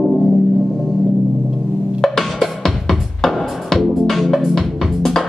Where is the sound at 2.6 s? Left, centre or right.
Centre.